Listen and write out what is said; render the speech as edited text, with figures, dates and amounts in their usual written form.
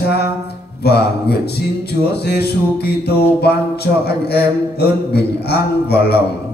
Cha, và nguyện xin Chúa Giêsu Kitô ban cho anh em ơn bình an và lòng.